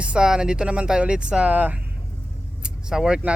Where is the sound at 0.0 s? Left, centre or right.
Centre.